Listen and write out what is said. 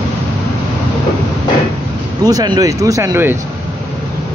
Two sandwich, two sandwich.